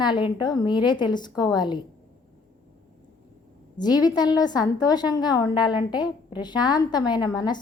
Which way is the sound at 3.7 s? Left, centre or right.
Centre.